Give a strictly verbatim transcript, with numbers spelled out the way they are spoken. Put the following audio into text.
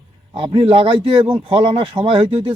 আপনি লাগাইতে এবং ফল আনার সময় হইতে হইতে।